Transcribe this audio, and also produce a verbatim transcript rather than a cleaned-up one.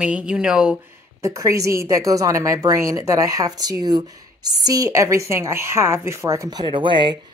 You know the crazy that goes on in my brain that I have to see everything I have before I can put it away.